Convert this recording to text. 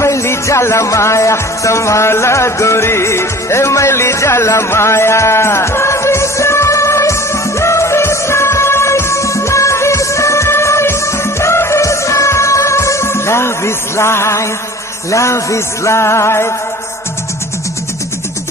मैली जाला माया संभाला गोरी, ए मैली जाला माया। Love is life, love is life.